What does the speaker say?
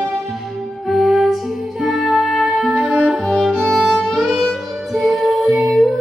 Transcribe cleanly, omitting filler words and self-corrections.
Wears you down till you.